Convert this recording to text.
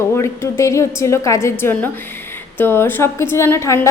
ওর একটু দেরি হচ্ছিলো কাজের জন্য, তো সব কিছু যেন ঠান্ডা।